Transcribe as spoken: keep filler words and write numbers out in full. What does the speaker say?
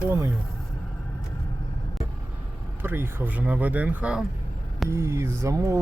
Зоною. Приїхав вже на В Д Н Х і замовив.